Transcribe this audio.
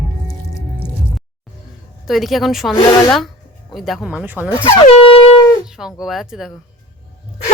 তো এদিকে এখন সন্ধ্যাবেলা, ওই দেখো মানুষ সন্ধ্যা হচ্ছে, শঙ্খ বাজাচ্ছে দেখো।